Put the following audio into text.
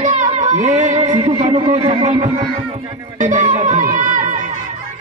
ये सिद्धू कान्हू को जंगल में पहुंचाने वाली महिला थी।